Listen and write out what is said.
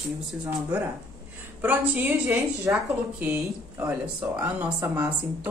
Vocês vão adorar. Prontinho, gente, já coloquei, olha só, a nossa massa em